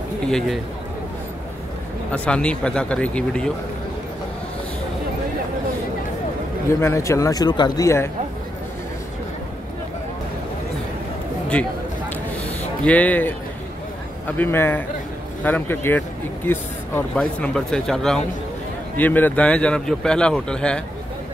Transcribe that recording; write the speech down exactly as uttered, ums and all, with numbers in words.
ये ये आसानी पैदा करेगी वीडियो। ये मैंने चलना शुरू कर दिया है जी। ये अभी मैं हरम के गेट इक्कीस और बाईस नंबर से चल रहा हूँ। ये मेरे दाएं जानब जो पहला होटल है।